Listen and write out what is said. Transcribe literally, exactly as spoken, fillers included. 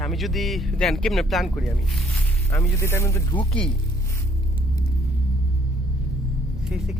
আমি যদি দেন কেমনে প্ল্যান করি, আমি আমি যদি এটার মধ্যে ঢুকি, সিসি।